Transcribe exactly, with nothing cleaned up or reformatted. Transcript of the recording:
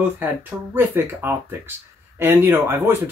Both had terrific optics. And, you know, I've always been